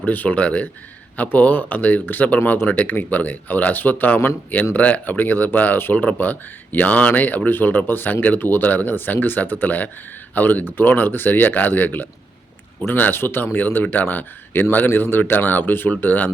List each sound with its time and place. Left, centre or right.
0.0 s speech: left